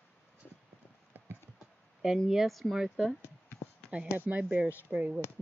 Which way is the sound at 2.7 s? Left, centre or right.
Centre.